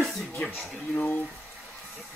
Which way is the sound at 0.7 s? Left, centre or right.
Centre.